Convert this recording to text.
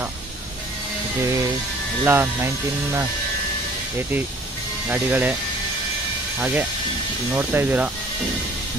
ಇದು ಎಲ್ಲ 1980 ಗಾಡಿಗಳೇ. ಹಾಗೆ ನೋಡ್ತಾ ಇದ್ದೀರಾ.